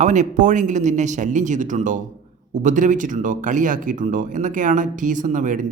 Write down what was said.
അവൻ എപ്പോഴെങ്കിലും നിന്നെ ശല്യം ചെയ്തിട്ടുണ്ടോ, ഉപദ്രവിച്ചിട്ടുണ്ടോ, കളിയാക്കിയിട്ടുണ്ടോ എന്നൊക്കെയാണ് ടീസ് എന്ന വേർഡിന്റെ.